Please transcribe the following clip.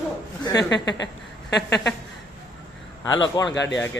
હાલો, કોણ ગાડી હાકે?